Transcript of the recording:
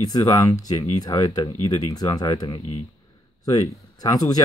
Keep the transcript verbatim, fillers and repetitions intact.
一次方减一才会等于一的零次方才会等于一，所以常数项。